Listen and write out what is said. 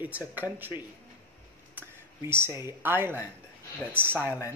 It's a country. We say island, that's silent.